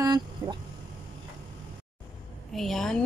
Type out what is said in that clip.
Diba? Ayan.